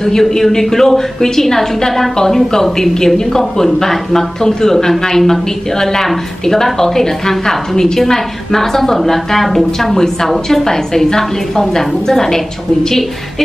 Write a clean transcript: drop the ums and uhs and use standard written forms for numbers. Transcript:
Thương hiệu Uniqlo. Quý chị nào chúng ta đang có nhu cầu tìm kiếm những con quần vải mặc thông thường hàng ngày, mặc đi làm thì các bác có thể là tham khảo cho mình chiếc này. Mã sản phẩm là K416, chất vải dày dặn lên phong dáng cũng rất là đẹp cho quý chị. Tiếp.